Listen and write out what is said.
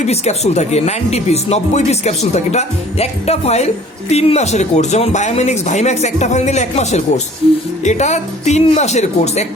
Piece capsule থাকে, 90 piece, 90 piece capsule থাকে। এটা একটা ফাইল 3 মাসের কোর্স। যেমন বায়োমেনিক্স ভাইম্যাক্স একটা ফাইল নিলে 1 মাসের কোর্স, এটা 3 মাসের কোর্স।